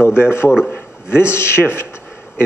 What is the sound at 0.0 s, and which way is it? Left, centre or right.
A man's voice, left.